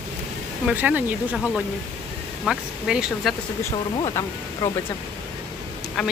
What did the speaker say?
Ми в Шенноні дуже голодні. Макс вирішив взяти собі шаурму, а там робиться. А